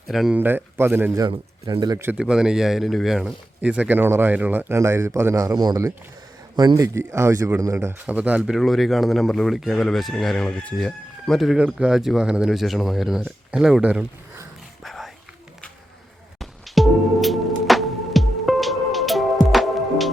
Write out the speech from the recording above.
2.15ആണ്. 2,15,000 രൂപയാണ് ഈ second ഓണറായിട്ടുള്ള 2016 model വണ്ടിക്ക് ആവശ്യപ്പെടുന്നത് കേട്ടോ. അപ്പോൾ താല്പര്യമുള്ളവർ കാണുന്ന നമ്പറിൽ വിളിക്കുക, വിലപേശലും കാര്യങ്ങളൊക്കെ ചെയ്യുക. മറ്റൊരു കാഴ്ച വാഹനത്തിന്റെ വിശേഷണമായി വരുന്നവരെ എല്ലാ കൂട്ടുകാരും.